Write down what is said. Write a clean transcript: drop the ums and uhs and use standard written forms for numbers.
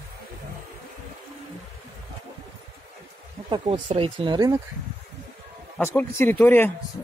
Вот такой вот строительный рынок. А сколько территория?